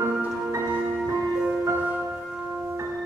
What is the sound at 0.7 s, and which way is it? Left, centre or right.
Music, centre.